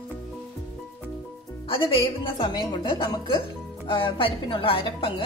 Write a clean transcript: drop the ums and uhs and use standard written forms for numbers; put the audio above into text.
അത് വേവുന്ന സമയം കൊണ്ട് നമുക്ക് പരിപ്പിനുള്ള അരപ്പങ്ങ്